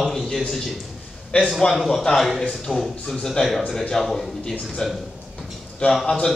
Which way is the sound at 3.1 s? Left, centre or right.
Centre.